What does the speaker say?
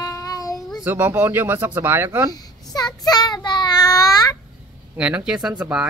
សួរបងប្អូនយើងមកសុខសប្បាយអត់កូន? សុខសប្បាយ។ ថ្ងៃហ្នឹងជេសិនសប្បាយ។